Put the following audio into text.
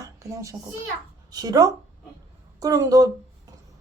그냥 신고 가. 싫어. 싫어? 그럼 너.